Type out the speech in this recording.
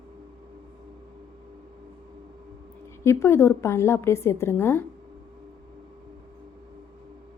இப்போ இது ஒரு பேனில் அப்படியே சேர்த்துருங்க.